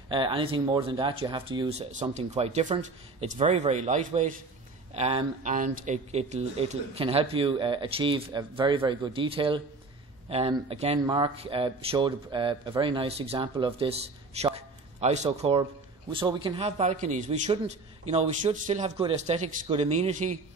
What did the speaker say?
Anything more than that, you have to use something quite different. It's very, very lightweight, and it can help you achieve a very, very good detail. Again, Mark showed a very nice example of this shock isokorb. So we can have balconies. We shouldn't, you know, we should still have good aesthetics, good amenity.